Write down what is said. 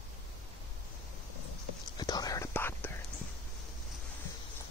I thought I heard a bat there.